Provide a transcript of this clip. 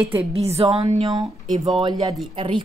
Avete bisogno e voglia di